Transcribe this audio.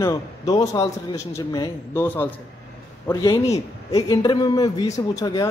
2 साल से रिलेशनशिप में आई, 2 साल से। और यही नहीं, एक इंटरव्यू में वी से पूछा गया।